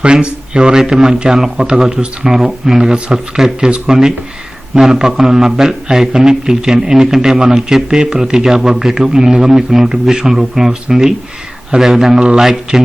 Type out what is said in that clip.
Friends, ఎవరైతే మన channel కొత్తగా చూస్తున్నారో ముందుగా సబ్స్క్రైబ్ చేసుకోండి. దాని పక్కన ఉన్న బెల్ ఐకాన్ని క్లిక్ చేయండి. ఎందుకంటే మనం చెప్పే ప్రతి జాబ్ అప్డేట్ ముందుగా మీకు నోటిఫికేషన్ రూపంలో వస్తుంది. అదేవిధంగా లైక్ చేయండి.